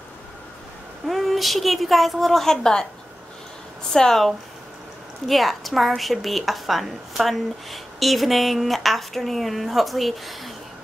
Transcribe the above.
She gave you guys a little headbutt. So, yeah, tomorrow should be a fun, fun evening, afternoon. Hopefully.